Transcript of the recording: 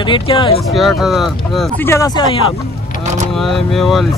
Rate क्या है इसके? 8000। उसी जगह से आए हैं आप? हम आए मेवाली।